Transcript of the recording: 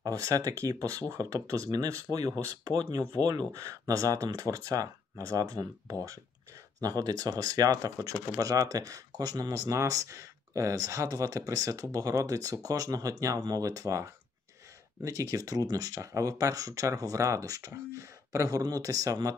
Але все-таки її послухав, тобто змінив свою Господню волю на задум Творця, на задум Божий. З нагоди цього свята хочу побажати кожному з нас згадувати Пресвяту Богородицю кожного дня в молитвах, не тільки в труднощах, але в першу чергу в радощах, пригорнутися в